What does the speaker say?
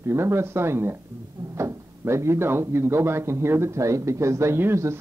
Do you remember us saying that? Maybe you don't. You can go back and hear the tape because they use the